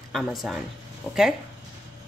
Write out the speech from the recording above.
Amazon. Okay?